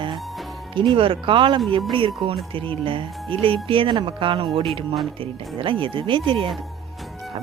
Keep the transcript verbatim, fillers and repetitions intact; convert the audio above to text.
இனி வரும் காலம் எப்படி இருக்கும்னு தெரியல, இல்லை இப்படியே தான் நம்ம காலம் ஓடிடுமான்னு தெரியல. இதெல்லாம் எதுவுமே தெரியாது.